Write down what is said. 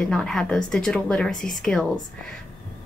Did not have those digital literacy skills.